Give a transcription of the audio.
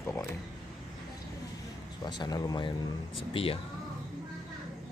Pokoknya suasana lumayan sepi ya.